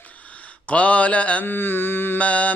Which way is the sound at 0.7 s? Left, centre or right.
Left.